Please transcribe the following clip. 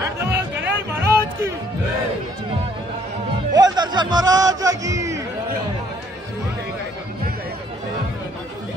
गणेश महाराज की बोल दर्शन महाराज की.